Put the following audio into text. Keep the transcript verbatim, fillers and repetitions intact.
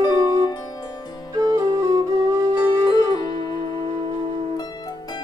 (no speech)